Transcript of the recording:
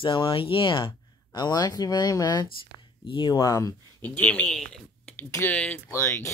So, yeah, I like you very much. You give me good, like,